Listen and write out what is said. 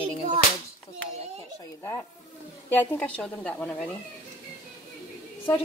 In the fridge, so sorry I can't show you that. Yeah, I think I showed them that one already. So I